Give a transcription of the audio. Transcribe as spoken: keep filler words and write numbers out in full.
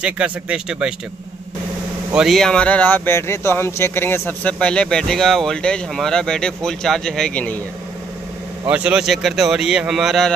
Check कर सकते हैं step by step. और ये हमारा रहा बैटरी, तो हम चेक करेंगे सबसे पहले बैटरी का वोल्टेज, हमारा battery full charge है कि नहीं है। और चलो चेक करते हैं। और ये हमारा।